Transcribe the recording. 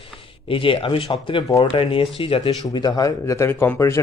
এই যে আমি সব থেকে বড়টায় নিয়ে এসেছি যাতে সুবিধা হয়, যাতে আমি কম্পারিজন।